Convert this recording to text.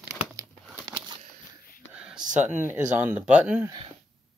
Sutton is on the button.